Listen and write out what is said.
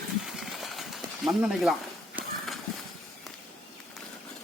மண் நினைக்கலாம்.